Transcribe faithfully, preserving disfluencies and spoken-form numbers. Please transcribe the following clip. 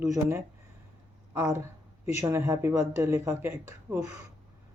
দুজনে, আর পিছনে happy birthday লেখা কেক। উফ।